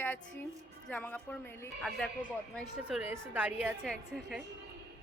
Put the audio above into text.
আছি জামা কাপড় মেলি, আর দেখো বদমাইশটা চলে এসে দাঁড়িয়ে আছে এক জায়গায়।